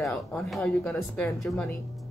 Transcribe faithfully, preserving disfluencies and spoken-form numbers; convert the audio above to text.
Out on how you're gonna spend your money.